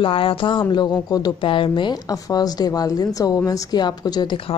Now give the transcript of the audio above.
बुलाया था हम लोगों को दोपहर में फर्स्ट डे वाले दिन। सो वो मैं उसकी आपको जो दिखा।